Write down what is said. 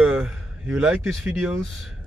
You like these videos.